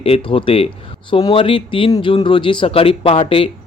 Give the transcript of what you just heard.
येत होते. सोमवारी 3 जून रोजी सकाळी पहाटे.